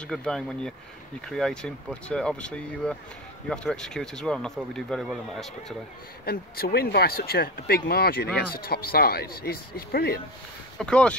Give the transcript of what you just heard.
A good vein when you're creating, but obviously you have to execute as well, and I thought we did very well in that aspect today. And to win by such a big margin against the top side is brilliant. Of course.